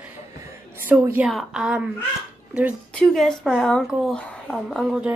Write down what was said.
So yeah, there's two guests, my uncle, Uncle